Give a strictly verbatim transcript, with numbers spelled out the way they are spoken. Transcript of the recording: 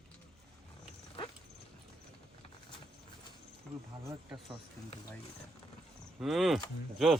খুবই ভালো একটা সস কিন্তু ভাই এটা। হুম, জোস।